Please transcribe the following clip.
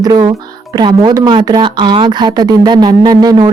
ಪ್ರಮೋದ್ ಮಾತ್ರ ಆಘಾತದಿಂದ ನನ್ನನ್ನೇ.